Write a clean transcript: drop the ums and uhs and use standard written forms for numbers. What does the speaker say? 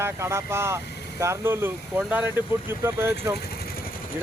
కడప, కర్నూలు, కొండారెడ్డి పుట్టి ఇప్పుడే పోయి వచ్చినాం.